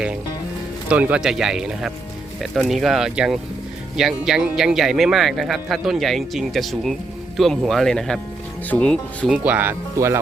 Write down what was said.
ง ต้นก็จะใหญ่นะครับ แต่ต้นนี้ก็ยังใหญ่ไม่มากนะครับ ถ้าต้นใหญ่จริงๆ จะสูงท่วมหัวเลยนะครับ สูงกว่าตัวเรา